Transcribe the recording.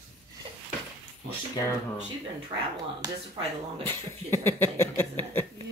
You scared her. She's been traveling. This is probably the longest trip she's ever taken, isn't it?